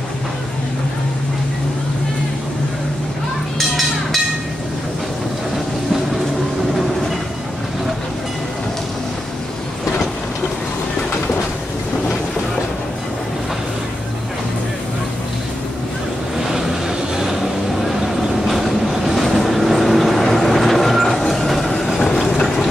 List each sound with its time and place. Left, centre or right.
3.5 s a sound: centre
17.2 s train: centre
22.0 s train: centre